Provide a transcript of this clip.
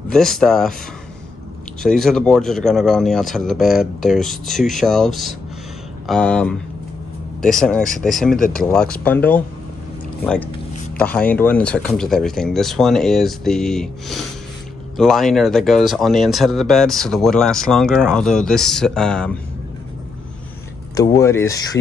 This stuff, so these are the boards that are going to go on the outside of the bed. There's two shelves. They sent me, like I said, they sent me the deluxe bundle, like the high-end one, and so it comes with everything. This one is the liner that goes on the inside of the bed so the wood lasts longer, although this the wood is tree.